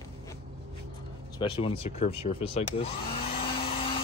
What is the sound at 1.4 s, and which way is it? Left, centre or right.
Speech, centre.